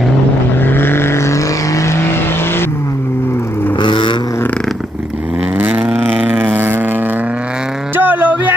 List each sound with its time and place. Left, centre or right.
0.6 s vehicle: left
5.6 s vehicle: right
6.3 s vehicle: right
7.9 s a sound: right